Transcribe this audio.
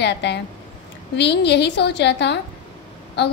जाता है। विंग यही सोच रहा था।